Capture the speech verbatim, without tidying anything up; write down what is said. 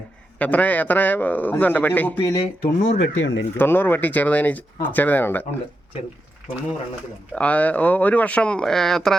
എത്ര എത്ര ഇതുണ്ട് പെട്ടി? കുപ്പിയിലെ തൊണ്ണൂറ് പെട്ടിയുണ്ട് എനിക്ക്. തൊണ്ണൂറ് പെട്ടി ചെറുതേനി ചെറുതേനുണ്ട്. ഉണ്ട്, ചെറു തൊണ്ണൂറെണ്ണത്തിലുണ്ട്. ആ, ഒ- ഒരു വർഷം ഏ, എത്ര?